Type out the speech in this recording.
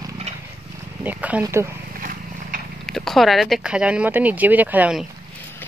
ଦେଖନ୍ତୁ, ଖରାରେ ଦେଖାଯାଉନି, ମୋତେ ନିଜେ ବି ଦେଖାଯାଉନି।